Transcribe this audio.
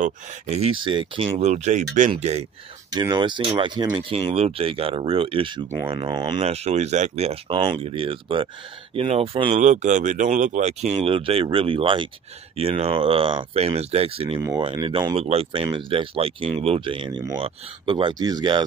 And he said King Lil J been gay. You know, it seemed like him and King Lil J got a real issue going on. I'm not sure exactly how strong it is, but, you know, from the look of it, don't look like King Lil J really like, you know, Famous Dex anymore. And it don't look like Famous Dex like King Lil J anymore. Look like these guys